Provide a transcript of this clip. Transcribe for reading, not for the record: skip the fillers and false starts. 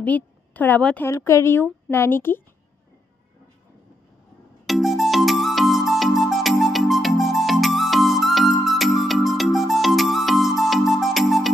भी थोड़ा बहुत हेल्प कर रही हूँ नानी की।